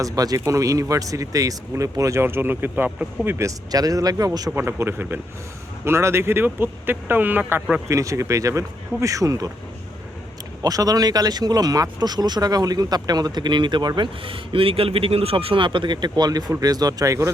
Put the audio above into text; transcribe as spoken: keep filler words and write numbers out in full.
বা যে কোনো ইউনিভার্সিটিতে, স্কুলে পড়ে যাওয়ার জন্য কিন্তু আপনার খুবই বেস্ট। যাদের যাদের লাগবে অবশ্যই কন্ট্যাক্ট করে ফেলবেন। ওনারা দেখিয়ে দেবে। প্রত্যেকটা ওনার কাটওয়ার্ক ফিনিশিংয়ে পেয়ে যাবেন, খুবই সুন্দর, অসাধারণ এই কালেকশনগুলো মাত্র ষোলোশো টাকা হলে কিন্তু আপনি আমাদের থেকে নিয়ে নিতে পারবেন। ইউনিক্যাল বিডি কিন্তু সবসময় আপনাদেরকে একটা কোয়ালিটিফুল ড্রেস দেওয়ার ট্রাই করে।